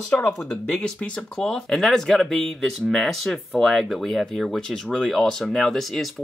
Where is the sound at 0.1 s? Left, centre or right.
Centre.